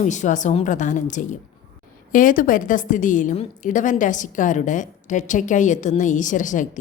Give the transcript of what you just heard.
വിശ്വാസവും പ്രദാനം ചെയ്യും. ഏതു പരിതസ്ഥിതിയിലും ഇടവൻ രാശിക്കാരുടെ രക്ഷയ്ക്കായി എത്തുന്ന ഈശ്വരശക്തി.